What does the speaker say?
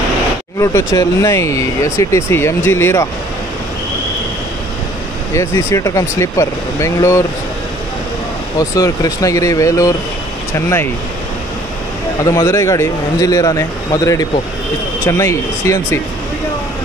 Bengaluru to Chennai SCTC MG Lira AC seater cum sleeper, Bengaluru, Hosur, Krishnagiri, Vellore, Chennai. ಅದು ಮದುರೈ ಗಾಡಿ, MG ಲೀರಾನೇ, Madurai depot, Chennai CNC.